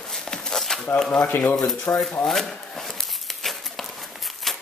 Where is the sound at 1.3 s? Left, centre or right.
Left.